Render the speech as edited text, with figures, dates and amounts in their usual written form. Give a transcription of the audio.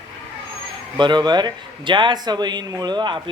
बरोबर? ज्या सवयींमुळं आपल्या.